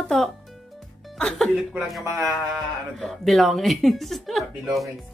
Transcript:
To? Silip ko lang yung mga ano doon. Belongings. Mga belongings.